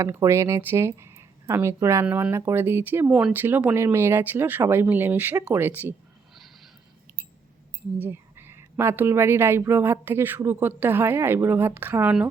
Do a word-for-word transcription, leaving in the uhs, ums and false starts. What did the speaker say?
করে এনেছে, আমি একটু রান্নাবান্না করে দিয়েছি। বোন ছিল, বোনের মেয়েরা ছিল, সবাই মিলেমিশে করেছি। যে মাতুল বাড়ির আইবুড়ো ভাত থেকে শুরু করতে হয়, আইবুড়ো ভাত খাওয়ানো।